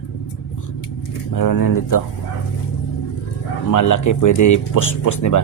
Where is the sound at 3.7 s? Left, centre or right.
Left.